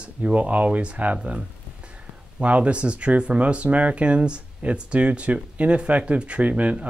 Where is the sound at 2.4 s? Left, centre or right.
Right.